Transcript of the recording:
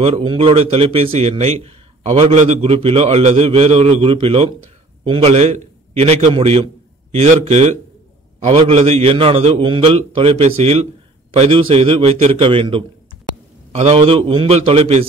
உங்களுடைய தொலைபேசி எண்ணை அவர்களது குரூப்பிலோ அல்லது வேறொரு குரூப்பிலோ உங்களை இணைக்க முடியும். இதற்கு அவர்களது எண்ணானது உங்கள் தொலைபேசியில் பதிவு செய்து வைத்திருக்க வேண்டும். அதாவது உங்கள் தொலைபேசி.